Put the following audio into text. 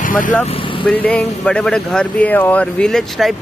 मतलब बिल्डिंग, बड़े बड़े घर भी है और विलेज टाइप।